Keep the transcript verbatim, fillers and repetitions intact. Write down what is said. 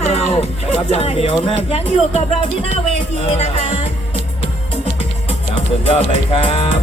เรานะครับอย่างเหนียวแน่น ยังอยู่กับเราที่หน้าเวทีนะคะ ครับสุดยอดเลยครับ